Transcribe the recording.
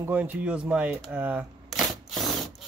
I'm going to use my